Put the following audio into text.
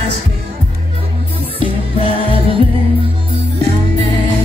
Sempre a beber, não.